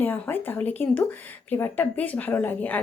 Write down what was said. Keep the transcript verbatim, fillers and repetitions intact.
নেওয়া হয় তাহলে কিন্তু ফ্লেভারটা বেশ ভালো লাগে। আর।